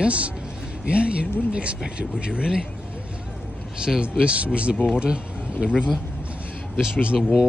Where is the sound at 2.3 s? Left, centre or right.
Centre.